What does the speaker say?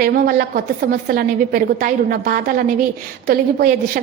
ప్రేమ వల్ల కొత్త సమస్యలు అనేవి పెరుగుతాయి. రుణ బాధలు అనేవి తొలగిపోయే దిశ.